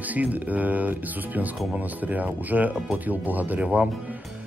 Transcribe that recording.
Алексей из Успенского монастыря уже оплатил благодаря вам.